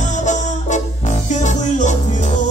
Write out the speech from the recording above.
Que fui lo peor.